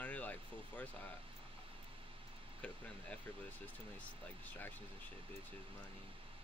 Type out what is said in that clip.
Like full force, I could have put in the effort, but it's just too many like distractions and shit, bitches, money.